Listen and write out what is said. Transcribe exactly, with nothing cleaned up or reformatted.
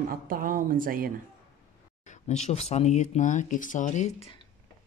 نقطعها ومنزينها. نشوف صينيتنا كيف صارت.